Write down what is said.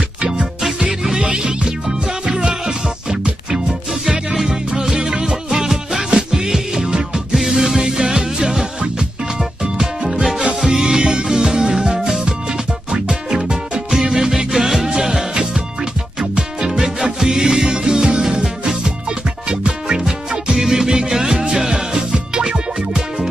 I need me some grass to get me a little high. Pass me, give me ganja, make I feel good. Give me ganja, make I feel good. Give me ganja.